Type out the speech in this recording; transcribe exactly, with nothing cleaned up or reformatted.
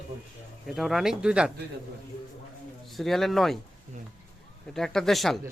এটাও রানিং দুই দাঁত। দুই দাঁত বয়স। সিরিয়ালের নয়। এটা একটা দেশাল।